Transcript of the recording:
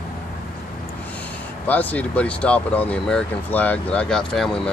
If I see anybody stomping on the American flag that I got family